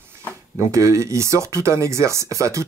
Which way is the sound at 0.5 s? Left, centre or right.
Right.